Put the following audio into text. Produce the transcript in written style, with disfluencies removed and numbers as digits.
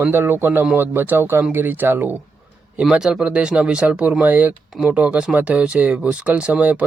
15 લોકોના મોત, બચાવ કામગીરી ચાલુ. હિમાચલ પ્રદેશના બિલાસપુરમાં એક મોટો અકસ્માત થયો છે. ભૂસ્ખલન સમયે.